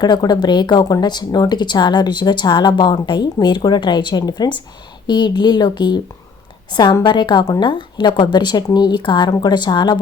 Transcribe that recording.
ఇక్కడ కూడా బ్రేక్ అవ్వకుండా నోటికి చాలా రుచిగా చాలా బాగుంటాయి. మీరు కూడా ట్రై చేయండి ఫ్రెండ్స్. ఈ ఇడ్లీలోకి సాంబారే కాకుండా ఇలా కొబ్బరి చట్నీ, ఈ కారం కూడా చాలా.